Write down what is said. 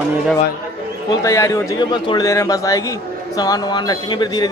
भाई फुल तैयारी हो चुकी है, बस थोड़ी देर में बस आएगी, सामान वामान रखेंगे फिर धीरे।